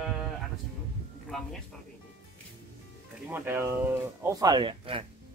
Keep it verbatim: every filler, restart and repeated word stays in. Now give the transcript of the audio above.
Atas dulu, untuk lampunya seperti ini. Jadi model oval ya. Nah.